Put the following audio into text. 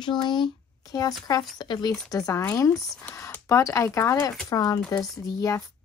Originally Chaos Crafts, at least designs, but I got it from this DF.